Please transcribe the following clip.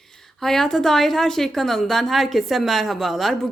Hayata Dair Her Şey kanalından herkese merhabalar.